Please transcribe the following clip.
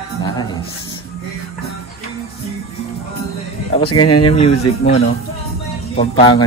Nice. Tapos ganyan yung music mo, no? Pampanga.